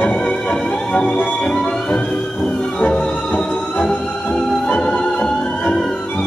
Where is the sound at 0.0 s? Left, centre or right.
Centre.